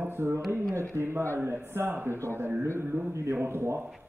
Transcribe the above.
Ring, Théma Tsar de Candale, le lot numéro 3.